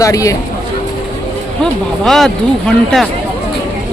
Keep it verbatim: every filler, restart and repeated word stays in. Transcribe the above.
দাঁড়িয়ে। ও বাবা, দু ঘন্টা।